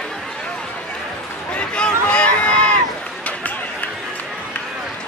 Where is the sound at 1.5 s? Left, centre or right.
Left.